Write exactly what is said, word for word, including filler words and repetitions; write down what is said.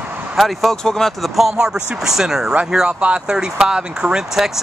Howdy folks, welcome out to the Palm Harbor Supercenter right here off I thirty-five in Corinth, Texas.